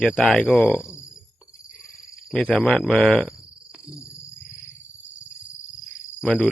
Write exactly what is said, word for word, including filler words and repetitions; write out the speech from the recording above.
จะตายก็ ไม่สามารถมา มาดูด